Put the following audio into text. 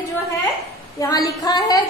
जो है यहाँ लिखा है।